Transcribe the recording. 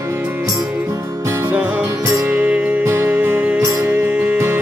Someday.